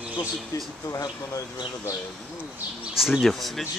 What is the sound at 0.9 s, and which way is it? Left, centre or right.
Speech, left.